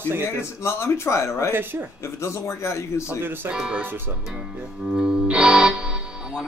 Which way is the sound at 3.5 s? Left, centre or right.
Right.